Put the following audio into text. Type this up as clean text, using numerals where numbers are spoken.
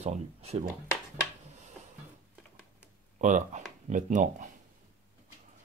Descendu, c'est bon. Voilà, maintenant.